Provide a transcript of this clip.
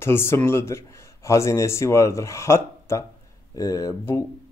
Tılsımlıdır. Hazinesi vardır. Hatta bu